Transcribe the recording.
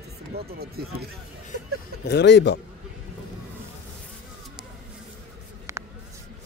غريبة.